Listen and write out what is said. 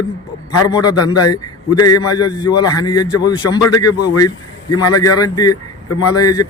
फार मोठा धंदा आहे. उद्या हे माझ्या जीवाला हानी यांच्यापासून 100% होईल, ही मला गॅरंटी आहे. तर मला हे जे